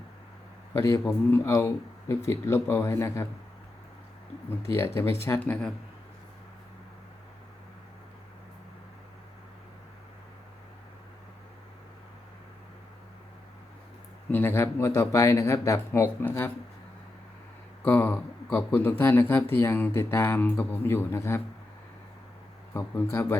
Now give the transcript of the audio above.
พอดีผมเอาลิฟิตลบเอาไว้นะครับ บางทีอาจจะไม่ชัดนะครับ นี่นะครับงวดต่อไปนะครับ ดับ6นะครับ ก็ขอบคุณทุกท่านนะครับที่ยังติดตามกับผมอยู่นะครับ ขอบคุณครับ